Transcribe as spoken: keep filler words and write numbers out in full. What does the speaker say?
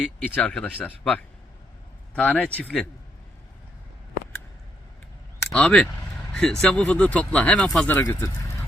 İç arkadaşlar. Bak. Tane çiftli. Abi sen bu fındığı topla. Hemen pazara götür.